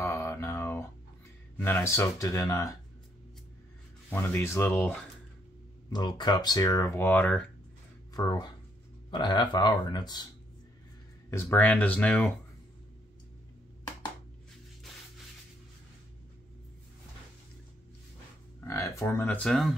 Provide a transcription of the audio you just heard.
Oh no. And then I soaked it in one of these little cups here of water for about a half hour, and it's his brand is new. All right, 4 minutes in.